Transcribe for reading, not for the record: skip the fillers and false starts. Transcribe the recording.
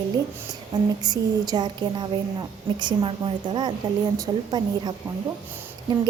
ಇಲ್ಲಿ ಒಂದು ಮಿಕ್ಸಿ ಜಾರ್ಗೆ ನಾವೇನು ಮಿಕ್ಸಿ ಮಾಡ್ಕೊಂಡಿರ್ತೀವಲ್ಲ, ಅದರಲ್ಲಿ ಒಂದು ಸ್ವಲ್ಪ ನೀರು ಹಾಕ್ಕೊಂಡು ನಿಮಗೆ.